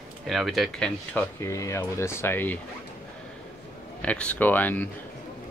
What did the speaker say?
You know, with the Kentucky, I would say Mexico and.